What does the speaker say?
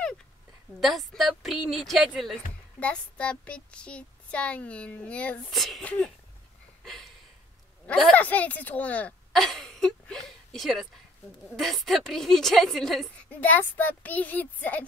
Достопримечательность. Достопримечательность. Was ist das für eine Zitrone? Еще раз. Достопримечательность. Достопримечательность.